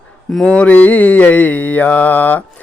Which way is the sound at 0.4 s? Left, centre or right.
Left.